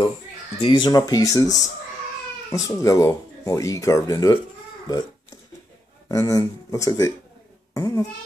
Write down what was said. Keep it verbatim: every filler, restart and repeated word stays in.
These are my pieces. This one's got a little, little E carved into it, but and then looks like they, I don't know.